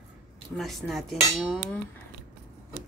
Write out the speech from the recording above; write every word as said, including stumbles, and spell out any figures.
Mas natin yung